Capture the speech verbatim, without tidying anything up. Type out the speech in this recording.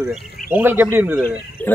உங்களுக்கு எப்படி இருந்தது?